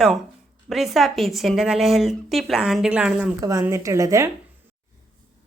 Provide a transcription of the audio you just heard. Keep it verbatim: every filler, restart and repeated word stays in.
കേട്ടോ. ബ്രിസ പീച്ചിന്റെ നല്ല ഹെൽത്തി പ്ലാന്റുകളാണ് നമുക്ക് വന്നിട്ടുള്ളത്.